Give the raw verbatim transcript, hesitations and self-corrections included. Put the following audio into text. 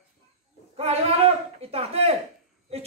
Kali manuk itate.